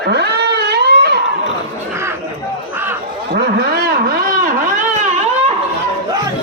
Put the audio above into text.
ఆహా, ఆహా, ఆహా.